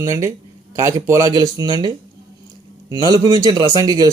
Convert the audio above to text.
కాకి పోలా గెలుస్తుందండి. నలుపు మించిన రసంగి గెలుస్తుంది.